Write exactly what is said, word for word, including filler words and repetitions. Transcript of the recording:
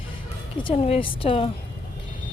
Kitchen waste.